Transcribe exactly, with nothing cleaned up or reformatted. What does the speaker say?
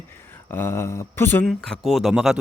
어, 풋은 갖고 넘어가도.